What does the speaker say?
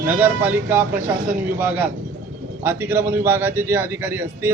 नगरपालिका प्रशासन विभागात अतिक्रमण विभागाचे जे अधिकारी असतील.